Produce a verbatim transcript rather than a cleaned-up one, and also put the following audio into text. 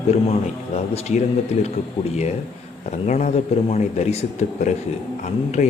பெருமானை, அதாவது ஸ்ரீரங்கத்தில் இருக்கக்கூடிய ரங்கநாத பெருமானை தரிசித்த பிறகு அன்றைய.